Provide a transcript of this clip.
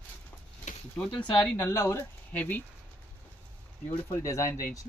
Total saree நல்ல ஒரு heavy beautiful design ரேஞ்சில்.